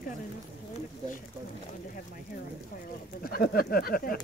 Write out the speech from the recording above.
Got enough political shit going on to have my hair on fire all the time.